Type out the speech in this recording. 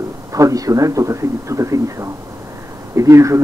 traditionnel tout à fait différent. Eh bien, je